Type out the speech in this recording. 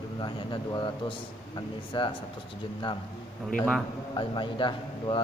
Jumlahnya 200, An-Nisa 176, 5. Al-Maidah.